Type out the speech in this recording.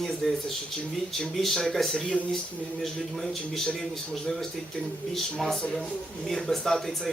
Здається, що чим більша якась рівність між людьми, чим більша рівність можливостей, тим більш масовим міг би стати цей.